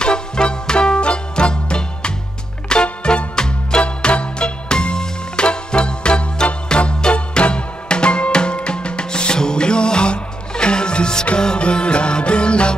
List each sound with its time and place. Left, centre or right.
0.0 s music: left